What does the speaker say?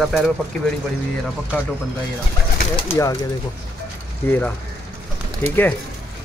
पैर में पक्की बेड़ी पड़ी हुई है, ये रहा पक्का टोपन का, ये रहा, ये आ गया देखो, ये रहा, ठीक है।